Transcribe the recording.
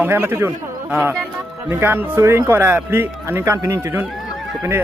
Hem chojun. Ningkan 2024 aningkan pining chojun. Kopine.